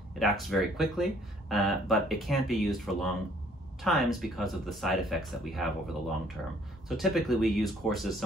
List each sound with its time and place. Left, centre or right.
0.2 s speech: centre